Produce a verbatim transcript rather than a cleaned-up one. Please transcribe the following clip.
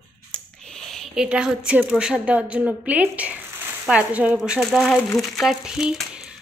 এটা হচ্ছে প্রসাদ দেওয়ার জন্য প্লেট, পাড়াতে সবাই প্রসাদ দেওয়া হয়, ধূপকাঠি।